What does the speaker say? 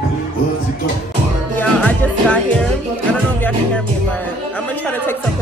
Yeah, I just got here. I don't know if y'all can hear me, but I'm gonna try to take some.